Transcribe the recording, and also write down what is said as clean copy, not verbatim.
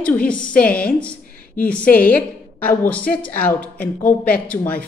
To his sons, he said, "I will set out and go back to my